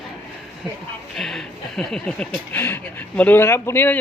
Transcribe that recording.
มาดูนะครับพรุ่งนี้น่าจะ